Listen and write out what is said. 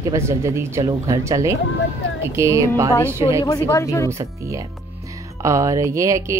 कि बस जल्दी जल्दी चलो घर चलें, क्योंकि बारिश जो है किसी वक्त भी हो सकती है। और ये है कि।